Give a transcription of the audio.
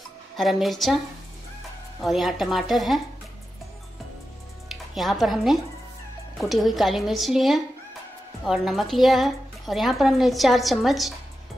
हरा मिर्चा और यहाँ टमाटर है। यहाँ पर हमने कुटी हुई काली मिर्च ली है और नमक लिया है। और यहाँ पर हमने 4 चम्मच।